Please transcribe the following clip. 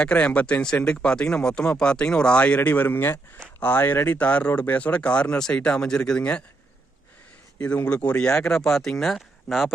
ஏக்கரா 85 சென்ட்டுக்கு பார்த்தீங்கன்னா மொத்தமாக பார்த்தீங்கன்னா ஒரு 1000 அடி வருங்க. 1000 அடி தார் ரோடு பேஸோட கார்னர் சைட்டாக அமைஞ்சிருக்குதுங்க. இது உங்களுக்கு ஒரு ஏக்கரா பார்த்தீங்கன்னா.